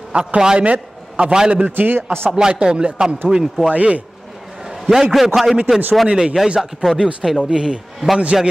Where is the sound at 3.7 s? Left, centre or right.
Right.